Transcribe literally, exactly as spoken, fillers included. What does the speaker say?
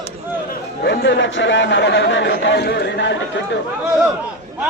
రెండు లక్షల నలభై వేల రూపాయలు రెనాల్ట్ క్విడ్.